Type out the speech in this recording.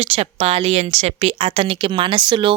చెప్పాలి అని చెప్పి అతనికి మనసులో.